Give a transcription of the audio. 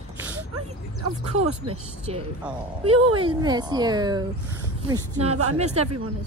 I, of course, missed you. Oh. We always miss you. Missed you. No, but I missed everyone.